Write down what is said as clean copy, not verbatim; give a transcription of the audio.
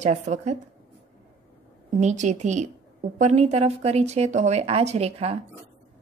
50 વખત નીચેથી ઉપરની તરફ કરી છે, તો હવે આ જ રેખા.